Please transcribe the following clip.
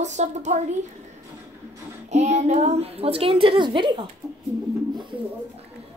Of the party. And let's get into this video.